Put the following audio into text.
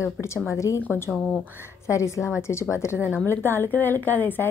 பிடிச்ச மாதிரி கொஞ்சம் சாரீஸ்லாம் வச்சு வச்சு பார்த்துட்டு இருந்தேன். நம்மளுக்கு தான் அழுக்கவே அழுக்காதே.